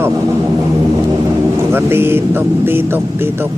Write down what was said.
ก คุณก็ตีตกตีตกตีตก